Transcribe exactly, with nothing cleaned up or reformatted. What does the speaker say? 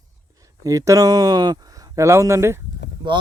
ఈ విత్తనం ఎలా ఉందండి?